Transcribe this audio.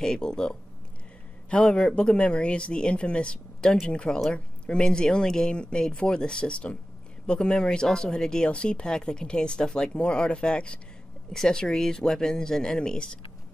Cable, though. However, Book of Memories, the infamous dungeon crawler, remains the only game made for this system. Book of Memories also had a DLC pack that contained stuff like more artifacts, accessories, weapons, and enemies.